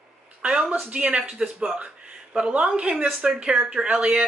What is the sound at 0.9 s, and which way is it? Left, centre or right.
A woman's voice, right.